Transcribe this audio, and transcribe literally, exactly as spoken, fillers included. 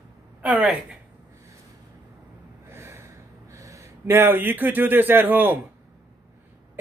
All right. Now you could do this at home.